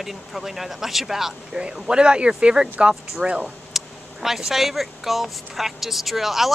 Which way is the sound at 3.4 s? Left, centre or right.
Centre.